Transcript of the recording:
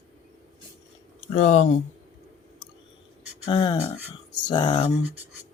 รอง 5 3